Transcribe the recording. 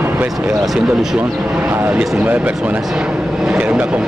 Pues haciendo alusión a 19 personas, que era una